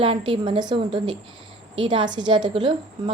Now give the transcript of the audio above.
లాంటి మనసు ఉంటుంది. ఈ రాశి జాతకులు.